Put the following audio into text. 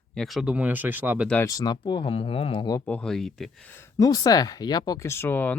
Якщо думаю, що йшла би далі напруга, могло погоріти. Ну все, я поки що.